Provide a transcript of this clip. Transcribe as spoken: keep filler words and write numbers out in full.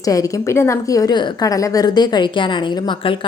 ആയിരിക്കും. പിന്നെ നമുക്ക് ഈ ഒരു കടല വെറുതെ കഴിക്കാനാണെങ്കിലും മക്കൾക്ക്.